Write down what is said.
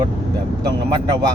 รถแบบต้องระมัดระวัง